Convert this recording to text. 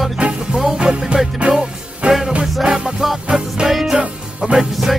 To use the phone, but they making noise. Man, I wish I had my clock, 'cause it's major. I make you shake.